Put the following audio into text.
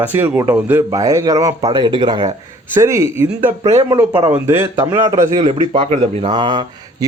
ரசிகர் கூட்டம் வந்து பயங்கரமாக படம் எடுக்கிறாங்க. சரி, இந்த பிரேமலு படம் வந்து தமிழ்நாட்டு ரசிகர்கள் எப்படி பார்க்குறது அப்படின்னா,